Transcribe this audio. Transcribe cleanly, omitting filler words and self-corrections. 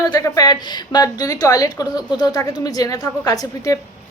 হয়তো একটা প্যাড বা যদি টয়লেট কোথাও কোথাও থাকে, তুমি জেনে থাকো কাছে পিঠে।